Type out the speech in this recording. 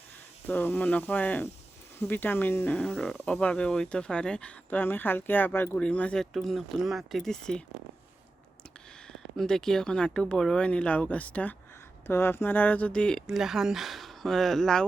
তো মনে হয় ভিটামিন অভাবে হইতে পারে। তো আমি কালকে আবার গুড়ির মাঝে একটু নতুন মাটি দিছি, দেখি এখন একটু বড় হয়নি লাউ গাছটা। তো আপনারা যদি লেখান লাউ।